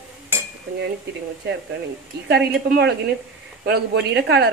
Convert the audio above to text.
അപ്പം ഞാൻ ഇത്തിരി കൂടി ചേർക്കുകയാണ്. ഈ കറിയിലിപ്പം മുളക് പൊടിയുടെ കളർ.